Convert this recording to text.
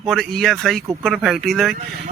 ESI cooker factory they.